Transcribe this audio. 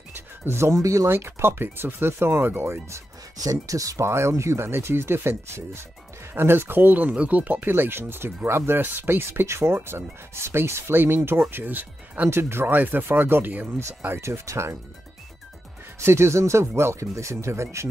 Zombie-like puppets of the Thargoids, sent to spy on humanity's defences, and has called on local populations to grab their space pitchforks and space flaming torches and to drive the Thargodians out of town. Citizens have welcomed this intervention.